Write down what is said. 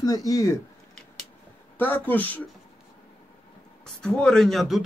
І також створення.